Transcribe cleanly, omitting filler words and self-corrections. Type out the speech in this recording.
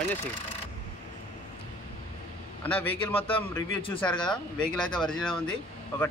అన్న వెహికల్ మొత్తం రివ్యూ చూశారు కదా, వెహికల్ అయితే ఒరిజినల్ ఉంది. ఒక